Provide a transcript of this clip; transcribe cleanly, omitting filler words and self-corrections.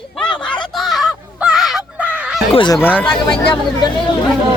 আমার তো বাপ নাই। কইছে ভাই।